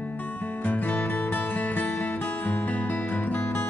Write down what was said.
(no speech)